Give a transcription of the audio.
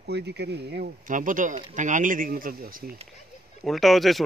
कोई दिक्कत नहीं है वो। हाँ, वो तो तंग आंगली दी मतलब उसमें। उल्टा हो जाए।